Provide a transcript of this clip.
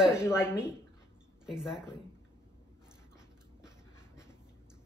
Because you like meat. Exactly.